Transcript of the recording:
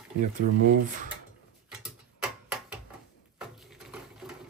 You have to remove